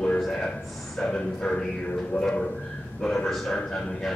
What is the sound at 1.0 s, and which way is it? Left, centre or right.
A man's voice, left.